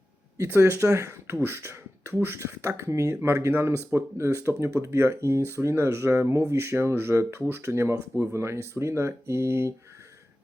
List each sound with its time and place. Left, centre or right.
0.3 s speech: right